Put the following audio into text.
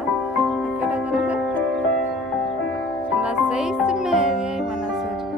¿A qué horas van a ser? Son las 6:30 y van a ser.